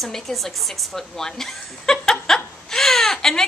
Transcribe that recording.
So Mick is like 6'1". And Mick